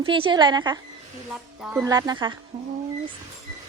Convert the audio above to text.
พี่ชื่ออะไรนะคะ ที่รัดจ้า คุณรัตน์นะคะโอ้ย